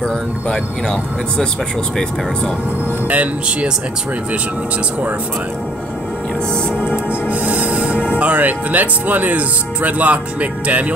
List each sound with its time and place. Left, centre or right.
0.0 s speech: centre
3.1 s speech: right
6.8 s music: right
8.2 s speech: right